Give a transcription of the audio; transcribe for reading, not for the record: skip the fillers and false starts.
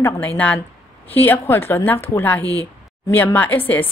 Rak nei nain hi a khualtlawnnak thuhla hi Myanmar SAC.